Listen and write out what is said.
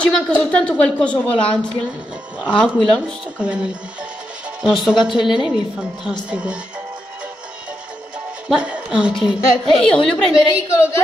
Ci manca soltanto quel coso volante. Aquila, non sto capendo. No, sto gatto delle nevi è fantastico. Ma, ah, ok. Ecco. E io voglio prendere Pericolo.